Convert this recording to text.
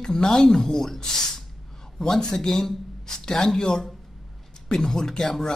9 holes. Once again, stand your pinhole camera.